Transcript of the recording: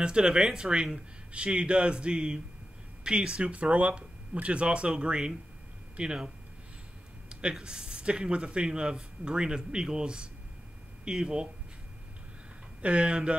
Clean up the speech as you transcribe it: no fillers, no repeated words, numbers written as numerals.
Instead of answering, she does the pea soup throw up, which is also green. You know, sticking with the theme of green equals evil. And